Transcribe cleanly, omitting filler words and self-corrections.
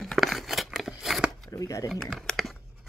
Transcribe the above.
What do we got in here?